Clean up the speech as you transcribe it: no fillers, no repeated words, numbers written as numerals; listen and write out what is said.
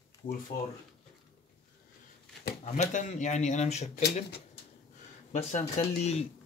والفار. عامة يعني أنا مش هتكلم، بس هنخلي.